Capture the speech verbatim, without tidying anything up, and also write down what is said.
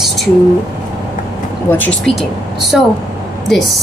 To what you're speaking. So this.